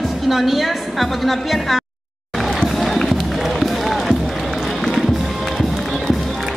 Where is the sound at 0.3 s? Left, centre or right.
Centre.